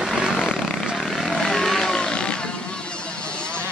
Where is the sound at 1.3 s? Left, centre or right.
Centre.